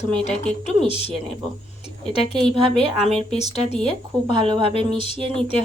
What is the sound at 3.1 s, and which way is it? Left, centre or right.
Speech, centre.